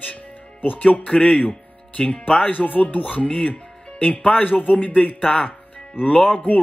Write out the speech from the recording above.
Porque eu creio que em paz eu vou dormir, em paz eu vou me deitar. Logo,